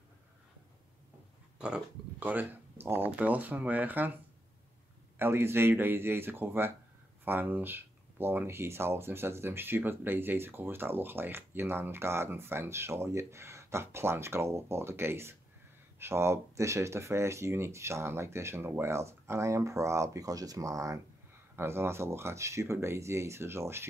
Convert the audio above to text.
Got it all built and working. LED radiator cover, fans blowing the heat out instead of them stupid radiator covers that look like your nan's garden fence or that plants grow up or the gate. So this is the first unique design like this in the world, and I am proud because it's mine, and I don't have to look at stupid radiators or stupid